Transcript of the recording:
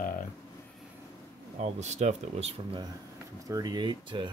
All the stuff that was from 38 to